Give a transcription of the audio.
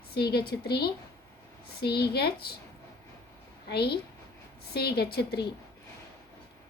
CH3 CH I CH3.